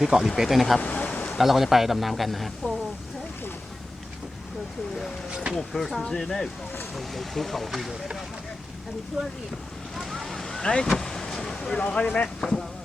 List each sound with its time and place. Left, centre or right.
0.0 s speech: centre
0.8 s a sound: left
1.4 s speech: centre
5.3 s vehicle: centre
5.5 s speech: centre
9.9 s a sound: centre
10.7 s speech: centre
10.9 s vehicle: centre
11.8 s speech: left